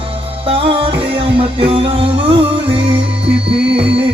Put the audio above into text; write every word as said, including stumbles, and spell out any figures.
သားတယောက်မပြောပါဘူးလေဖေဖေ။